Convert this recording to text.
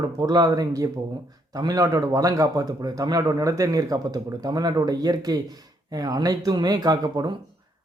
பொருளாதாரம் இங்கேயே போகும். தமிழ்நாட்டோட வளம் காப்பாற்றப்படும். தமிழ்நாட்டோட நிலத்தடி நீர் காப்பாற்றப்படும். தமிழ்நாட்டோட இயற்கை அனைத்துமே காக்கப்படும்.